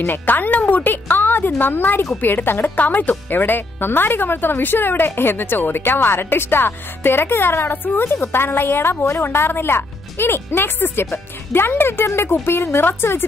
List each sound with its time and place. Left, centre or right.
0.0 s speech: left